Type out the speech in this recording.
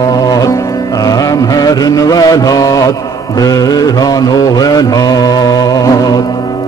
Em herin welat, birano welat.